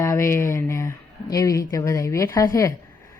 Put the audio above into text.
આવે ને એવી રીતે બધા બેઠા છે.